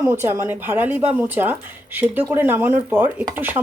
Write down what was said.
মোচা মানে ভাড়ালি বা মোচা সেদ্ধ করে নামানোর পর একটু।